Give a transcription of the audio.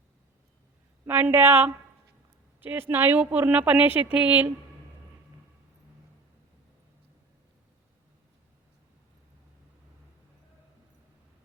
मांड्याचे स्नायू पूर्णपणे शिथिल.